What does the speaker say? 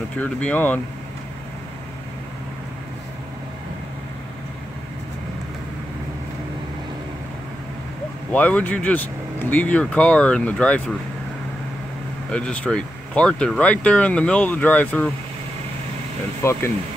Appear to be on. Why would you just leave your car in the drive-thru? I just straight parked it right there in the middle of the drive-thru and fucking